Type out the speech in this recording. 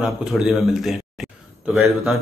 आपको थोड़ी देर में मिलते हैं। तो गाइस बताऊँ।